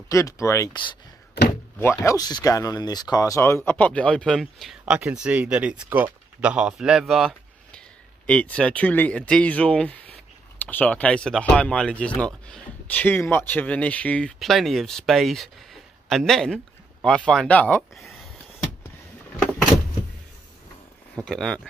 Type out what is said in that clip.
Good brakes. What else is going on in this car? So I popped it open. I can see that it's got the half leather. It's a 2-litre diesel. So the high mileage is not too much of an issue. Plenty of space. And then I find out, look at that.